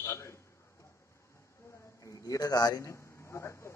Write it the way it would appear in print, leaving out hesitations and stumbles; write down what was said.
ഇടിയുടെ കാലിന്.